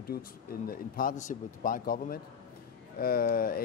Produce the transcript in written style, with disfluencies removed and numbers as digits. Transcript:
Do in partnership with Dubai government.